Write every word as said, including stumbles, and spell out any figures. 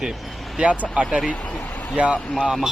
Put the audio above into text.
त्याच अटारी या मा.